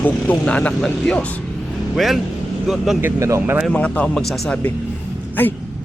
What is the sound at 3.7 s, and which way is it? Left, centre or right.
Speech, centre.